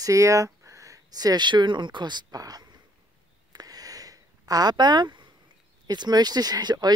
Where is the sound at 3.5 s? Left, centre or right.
Right.